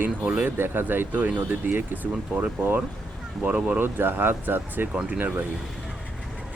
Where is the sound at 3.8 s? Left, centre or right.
Right.